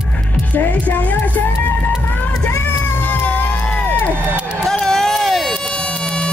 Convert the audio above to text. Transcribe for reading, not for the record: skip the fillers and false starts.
谁想要轩的毛巾？这里。